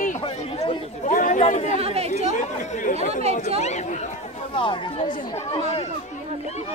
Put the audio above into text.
यहाँ बैठ जाओ, यहाँ बैठ जाओ।